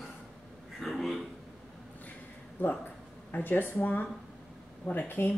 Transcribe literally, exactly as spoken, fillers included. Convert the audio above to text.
Sure would. Look, I just want what I came